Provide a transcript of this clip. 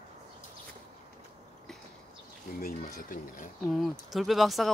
내 입맛에 땡기네. 돌배 박사가.